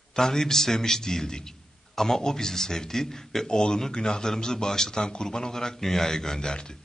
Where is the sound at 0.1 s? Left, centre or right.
Centre.